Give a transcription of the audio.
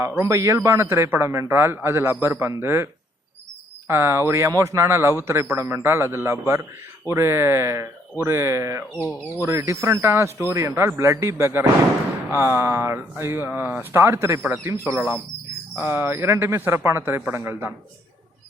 ரொம்ப இயல்பான திரைப்படம் என்றால் அது லப்பர் பந்து. ஒரு எமோஷனான லவ் திரைப்படம் என்றால் அது லவ்வர். ஒரு ஒரு ஒரு டிஃப்ரெண்ட்டான ஸ்டோரி என்றால் பிளட்டி பெக்கரையும் ஸ்டார் திரைப்படத்தையும் சொல்லலாம். இரண்டுமே சிறப்பான திரைப்படங்கள் தான்.